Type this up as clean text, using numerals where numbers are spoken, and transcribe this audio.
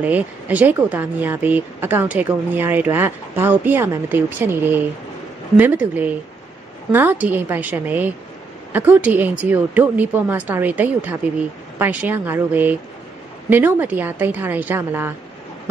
လည်းအရိပ်ကိုသာမြင်ရပြီးအကောင်ထဲကိုမမြင်ရတဲ့အတွက်ဘာကိုပြရမှန်းမသိဘူးဖြစ်နေတယ်။မင်းမတူလေ။ငါဒီအိမ်ပိုင်ရှင်ပဲ။အခုဒီအိမ်ကြီးကိုတို့နီပေါ်မာစတာတွေတင်ယူထားပြီးပြီ။ပိုင်ရှင်ကငါတို့ပဲ။နင်တို့မတရားတင်ထားရင်ရမလား။